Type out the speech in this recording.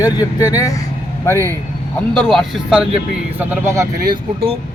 పేరు చెప్తేనే మరి అందరూ హర్షిస్తారని చెప్పి ఈ సందర్భంగా తెలియజేసుకుంటూ.